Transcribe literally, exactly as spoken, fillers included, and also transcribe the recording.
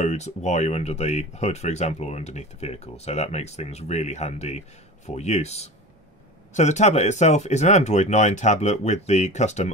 While you're under the hood, for example, or underneath the vehicle. So that makes things really handy for use. So the tablet itself is an Android nine tablet with the custom